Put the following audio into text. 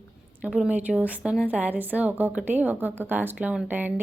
ఇప్పుడు మీరు చూస్తున్న శారీస్ ఒక్కొక్కటి ఒక్కొక్క కాస్ట్లో ఉంటాయండి.